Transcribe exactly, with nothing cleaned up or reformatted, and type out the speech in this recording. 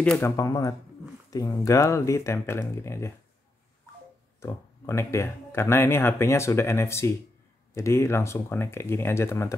Dia gampang banget, tinggal ditempelin gini aja. Tuh, connect dia. Karena ini H P-nya sudah N F C, jadi langsung connect kayak gini aja teman-teman.